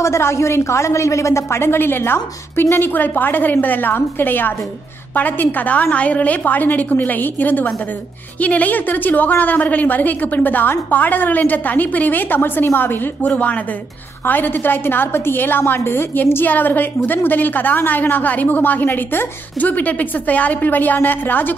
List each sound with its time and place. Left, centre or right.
0.0 s a woman's voice: left